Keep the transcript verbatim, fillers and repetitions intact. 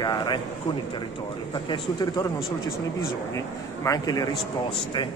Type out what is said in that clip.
Con il territorio, perché sul territorio non solo ci sono i bisogni, ma anche le risposte.